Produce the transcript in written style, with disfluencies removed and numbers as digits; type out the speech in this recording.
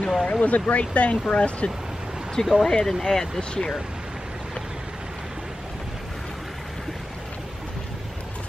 It was a great thing for us to go ahead and add this year.